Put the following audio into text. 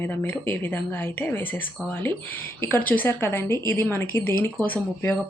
మీద మీరు ఈ విధంగా అయితే వేసేసుకోవాలి. ఇక్కడ చూసారు కదండి, ఇది మనకి దేనికోసం ఉపయోగ.